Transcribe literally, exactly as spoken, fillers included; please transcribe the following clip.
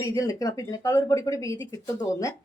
രീതിയിൽ നിൽക്കുന്നത്. അപ്പോൾ ഇതിനേക്കാൾ ഒരു പൊടി കൂടി വീതി കിട്ടും തോന്നുന്നത്.